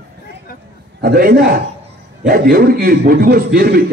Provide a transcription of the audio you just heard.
అర్థమైందా? ఏ దేవుడికి బొడ్డు కోసి పేరు పెట్టారు.